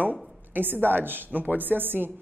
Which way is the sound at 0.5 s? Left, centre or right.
Right.